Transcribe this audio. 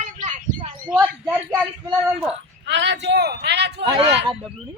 5000 રૂપિયા આલીશ, પેલા રંગો. 6.5, 6.5. આ એ આ ડબલું નહીં.